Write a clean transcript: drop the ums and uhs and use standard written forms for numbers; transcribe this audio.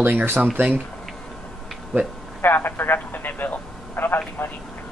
Or something. Wait. Crap, I forgot to pay my bill. I don't have any money.